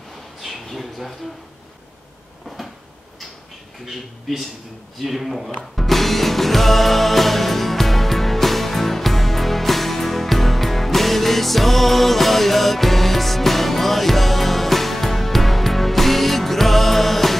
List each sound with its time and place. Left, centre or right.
0.4 s a sound: centre
2.4 s cupboard open or close: centre
3.8 s speech: centre
5.6 s music: centre